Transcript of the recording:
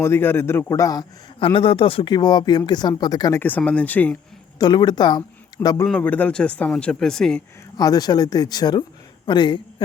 మోదీ గారు ఇద్దరు కూడా అన్నదాత సుఖీభవ పిఎం కిసాన్ పథకానికి సంబంధించి తొలి విడత డబ్బులను విడుదల చేస్తామని చెప్పేసి ఆదేశాలు అయితే ఇచ్చారు. మరి.